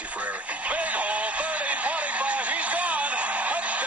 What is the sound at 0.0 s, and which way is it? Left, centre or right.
Radio, right.